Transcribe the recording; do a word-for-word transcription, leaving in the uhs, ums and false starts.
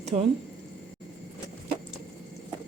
Turn.